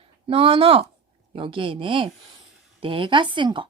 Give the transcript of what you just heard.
No, no. 여기에는 내가 쓴 거.